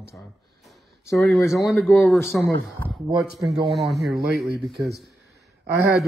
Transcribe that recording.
Time. So anyways, I wanted to go over some of what's been going on here lately because I had